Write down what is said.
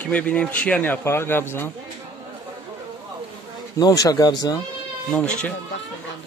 Ки мебинем, чи яни, апа, гап зан. Номша гап зан. Номаш чи?